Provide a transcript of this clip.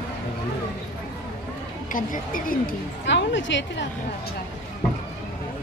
కదలట్లేదేంటి? అవును, చేతులు.